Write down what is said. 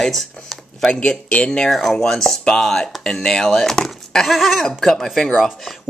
If I can get in there on one spot and nail it, cut my finger off.